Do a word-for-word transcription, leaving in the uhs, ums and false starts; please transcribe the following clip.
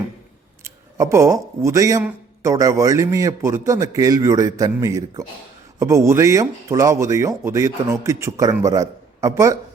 அப்போது உதயத்தோட வலிமையை பொறுத்து அந்த கேள்வியுடைய தன்மை இருக்கும். அப்போ உதயம் துலா உதயம், உதயத்தை நோக்கி சுக்கிரன் வரார். அப்போ.